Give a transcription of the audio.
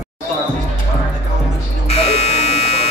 Starfish. Like I don't mention them.